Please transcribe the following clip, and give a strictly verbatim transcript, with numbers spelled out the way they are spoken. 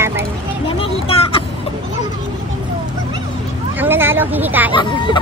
Laban. Meme hika. Ang nanalo, hihikain.